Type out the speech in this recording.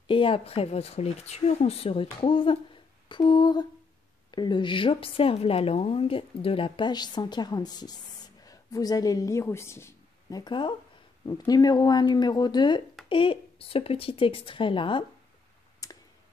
Et après votre lecture, on se retrouve pour le J'observe la langue de la page 146. Vous allez le lire aussi, d'accord? Donc numéro 1, numéro 2 et ce petit extrait-là.